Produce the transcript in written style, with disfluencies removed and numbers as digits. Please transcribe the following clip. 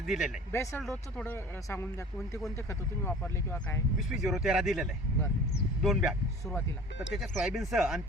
दिलेलं आहे. बेसल डोसचं थोडं सांगून द्या, कोणते कोणते खतं तुम्ही वापरले किंवा काय? 20-20-0-13 दिलेलं आहे. दोन बॅग. सुरुवातीला. तर त्याच्या सोयाबीनसह आणि.